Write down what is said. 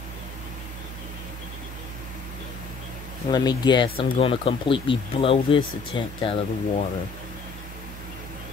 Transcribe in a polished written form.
Let me guess, I'm gonna completely blow this attempt out of the water.